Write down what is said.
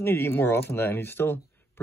I need to eat more often than that, and he's still